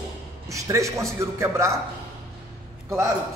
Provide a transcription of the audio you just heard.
Os três conseguiram quebrar. Claro.